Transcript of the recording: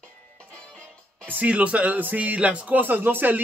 Si las cosas no se alinean.